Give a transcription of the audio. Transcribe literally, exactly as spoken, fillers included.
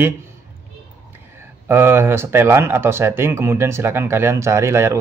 Uh, setelan atau setting, kemudian silakan kalian cari layar.